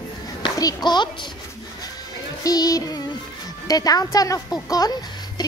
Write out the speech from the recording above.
Tricot in the downtown of Pucón.